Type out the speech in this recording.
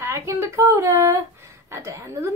Back in Dakota at the end of the